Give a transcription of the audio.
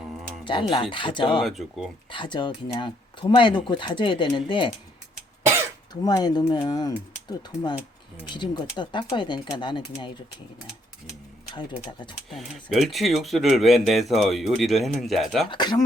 잘라, 역시 또 다져. 잘라주고. 다져. 그냥 도마에 놓고 다져야 되는데 도마에 놓으면 또 도마 비린 거 또 닦아야 되니까 나는 그냥 이렇게 그냥 가위로다가 적당히 해서. 멸치 육수를 왜 내서 요리를 했는지 알아? 아, 그런.